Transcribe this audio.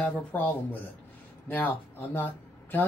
Have a problem with it. Now, I'm not telling